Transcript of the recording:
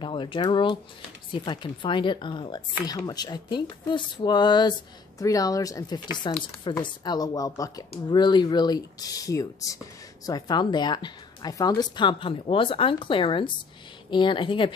Dollar General. See if I can find it. Let's see how much. I think this was $3.50 for this LOL bucket. Really, really cute. So I found that. I found this pom-pom. It was on clearance, and I think I